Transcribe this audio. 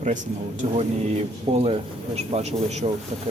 Пресінгу. Сьогодні і поле, ви ж бачили, що таке.